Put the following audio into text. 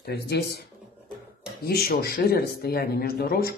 То есть здесь еще шире расстояние между